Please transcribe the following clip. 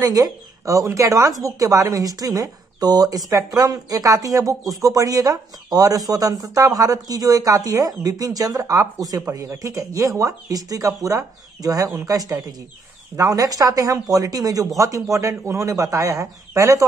जानेंगे उनके advance book के बारे में हिस्ट्री में, तो स्पेक्ट्रम एक आती है बुक, उसको पढ़िएगा, और स्वतंत्रता भारत की जो एक आती है बिपिन चंद्र, आप उसे पढ़िएगा, ठीक है। ये हुआ हिस्ट्री का पूरा जो है उनका strategy. Now next आते हैं हम पॉलिटी में, जो बहुत इंपॉर्टेंट उन्होंने बताया है। पहले तो